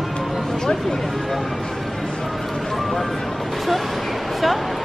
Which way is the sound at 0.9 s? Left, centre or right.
Centre.